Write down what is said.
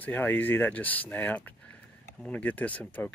See how easy that just snapped? I'm gonna get this in focus.